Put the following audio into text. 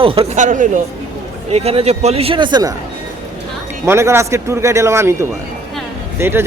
ওর কারণ হলো এখানে যে পলিউশন আছে না, মনে করো আজকে ট্যুর গাইড এলাম আমি তোমার, তো এটা।